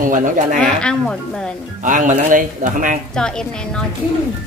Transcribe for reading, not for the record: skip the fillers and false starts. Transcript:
Mình không cho anh ăn hả? Ăn một mình. Ờ, ăn mình ăn đi, rồi không ăn. Cho em này nó.